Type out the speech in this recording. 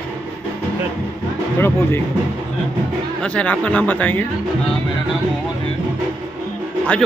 Sir थोड़ा बोल दीजिए। हाँ सर, आपका नाम बताएंगे? हाँ, मेरा नाम मोहन है। आज।